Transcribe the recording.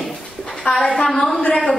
Ale ta mądra